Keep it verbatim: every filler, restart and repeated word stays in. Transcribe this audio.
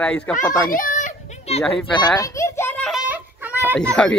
इसका पतंग यहीं पे है। अभी।